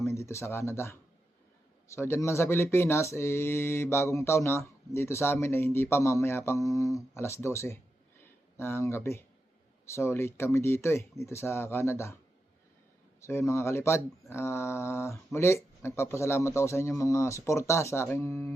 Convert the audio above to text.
Dito sa Canada. So dyan man sa Pilipinas, eh, bagong taon na. Dito sa amin ay hindi pa, mamaya pang alas 12 ng gabi. So late kami dito eh, dito sa Canada. So yun mga kalipad, muli, nagpapasalamat ako sa inyong mga suporta sa aking